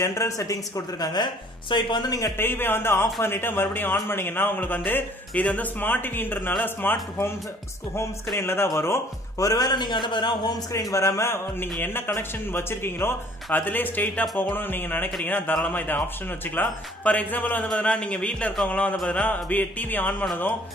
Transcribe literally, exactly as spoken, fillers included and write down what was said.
General settings கொடுத்துருக்காங்க. So இப்போ வந்து நீங்கள் டிவியை வந்து ஆஃப் பண்ணிட்டு மறுபடியும் ஆன் பண்ணீங்கன்னா உங்களுக்கு வந்து இது வந்து ஸ்மார்ட் டிவின்றதுனால smart home home ஸ்க்ரீனில் தான் வரும். ஒருவேளை நீங்கள் வந்து பார்த்தீங்கன்னா ஹோம் ஸ்க்ரீன் வராமல் நீங்கள் என்ன கனெக்ஷன் வச்சிருக்கீங்களோ அதிலே ஸ்ட்ரெயிட்டாக போகணும்னு நீங்கள் நினைக்கிறீங்கன்னா தாராளமாக இதை ஆப்ஷன் வச்சுக்கலாம். ஃபார் எக்ஸாம்பிள் வந்து பார்த்தீங்கன்னா நீங்கள் வீட்டில் இருக்கவங்களாம் வந்து பார்த்தீங்கன்னா டிவி ஆன் பண்ணதும்.